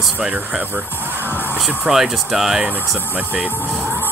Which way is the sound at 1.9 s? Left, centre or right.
Centre.